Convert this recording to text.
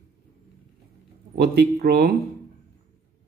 অতিক্রম।